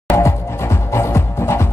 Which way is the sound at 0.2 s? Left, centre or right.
Left.